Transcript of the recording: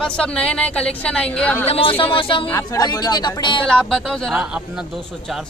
पास सब नए नए कलेक्शन आएंगे। एकदम मौसम मौसम क्वालिटी के कपड़े हैं। अंकल, आप बताओ जरा। हाँ, अपना 200 400।